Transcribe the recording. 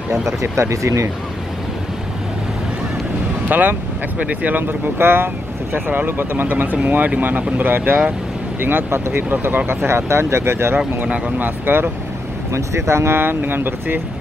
Yang tercipta di sini. Salam ekspedisi alam terbuka, sukses selalu buat teman-teman semua dimanapun berada. Ingat, patuhi protokol kesehatan, jaga jarak, menggunakan masker, mencuci tangan dengan bersih.